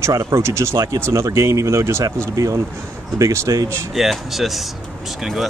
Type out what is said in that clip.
Try to approach it just like it's another game, even though it just happens to be on the biggest stage. Yeah, it's just gonna go out.